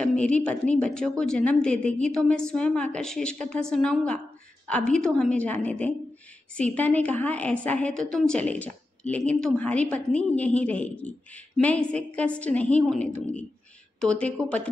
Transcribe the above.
जब मेरी पत्नी बच्चों को जन्म दे देगी तो मैं स्वयं आकर शेष कथा सुनाऊंगा, अभी तो हमें जाने दें। सीता ने कहा, ऐसा है तो तुम चले जाओ, लेकिन तुम्हारी पत्नी यहीं रहेगी, मैं इसे कष्ट नहीं होने दूंगी। तोते को पत्नी।